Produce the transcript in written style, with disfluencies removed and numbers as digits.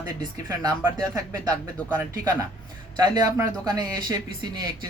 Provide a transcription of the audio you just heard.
ডিসক্রিপশনে নাম্বার দেওয়া থাকবে, থাকবে দোকানের ঠিকানা। চাইলে আপনার দোকানে এসে পিসি নিয়ে এক্সচেঞ্জ।